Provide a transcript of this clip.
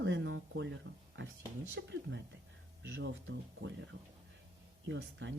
Зеленого кольору, а всі інші предмети жовтого кольору. І останнє.